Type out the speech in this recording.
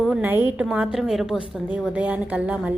Night మాత్రం విరబోస్తుంది, ఉదయానికల్లా మళ్ళీ.